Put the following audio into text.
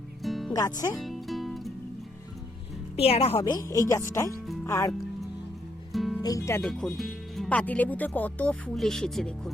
গাছে পেয়ারা হবে এই গাছটায়। আর এইটা দেখুন, পাতিলেবুতে কত ফুল এসেছে দেখুন।